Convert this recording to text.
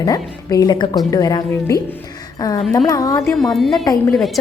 വെയിലൊക്കെ കൊണ്ടുവരാൻ വേണ്ടി. നമ്മൾ ആദ്യം വന്ന ടൈമിൽ വെച്ച